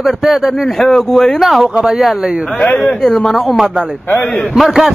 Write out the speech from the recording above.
Gabarteeda nin xoog weynaahu qabayaa la yidhi, ilmana uma dhalin. Markaas.